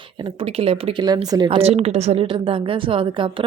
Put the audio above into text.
எனக்கு பிடிக்கல பிடிக்கலன்னு சொல்லிட்டு அர்ஜுன் கிட்ட சொல்லிட்டு இருந்தாங்க. ஸோ அதுக்கப்புறம்.